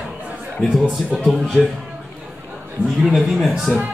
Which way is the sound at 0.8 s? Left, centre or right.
Centre.